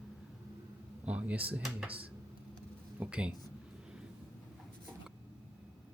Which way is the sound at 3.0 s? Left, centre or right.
Centre.